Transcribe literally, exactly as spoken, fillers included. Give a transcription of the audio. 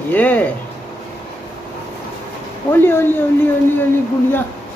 ये ओली ओली ओली ओली ओली गुड़िया।